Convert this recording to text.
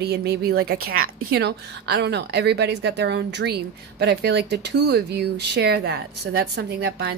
And maybe like a cat, you know, I don't know. Everybody's got their own dream, but I feel like the two of you share that. So that's something that binds.